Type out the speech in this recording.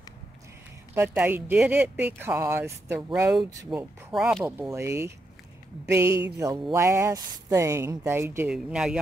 But they did it because the roads will probably be the last thing they do. Now,